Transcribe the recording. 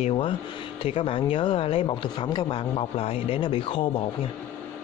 Nhiều á thì các bạn nhớ lấy bọc thực phẩm các bạn bọc lại để nó bị khô bột nha.